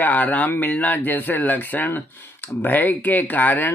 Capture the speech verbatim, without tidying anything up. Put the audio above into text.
आराम मिलना जैसे लक्षण भय के कारण।